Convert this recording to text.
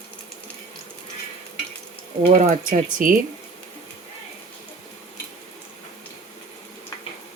ஓரம் வச்சாச்சு.